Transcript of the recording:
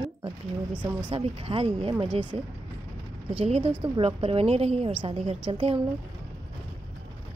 और पीहू अभी समोसा भी खा रही है मज़े से। तो चलिए दोस्तों, ब्लॉग पर बने रहिए और शादी घर चलते हैं हम लोग।